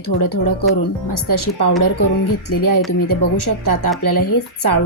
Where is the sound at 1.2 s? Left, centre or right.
Left.